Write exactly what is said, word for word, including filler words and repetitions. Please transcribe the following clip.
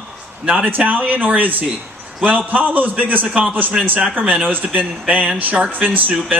Not Italian, or is he? Well, Paolo's biggest accomplishment in Sacramento is to ban shark fin soup.